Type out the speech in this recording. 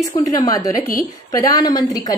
తీసుకుంటున్న మా దొరకి ప్రధానమంత్రి.